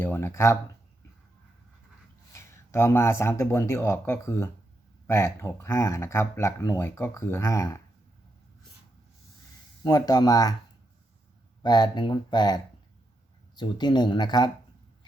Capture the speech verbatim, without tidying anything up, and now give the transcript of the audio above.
ยวนะครับ ต่อมาสามตัวบนที่ออกก็คือ แปด หก ห้า นะครับ หลักหน่วยก็คือ ห้า งวดต่อมา แปด หนึ่ง แปด สูตรที่ หนึ่ง นะครับ